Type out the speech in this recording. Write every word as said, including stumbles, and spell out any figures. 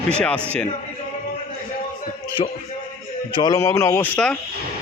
অফিসে আসছেন। জ- জলমগ্ন অবস্থা।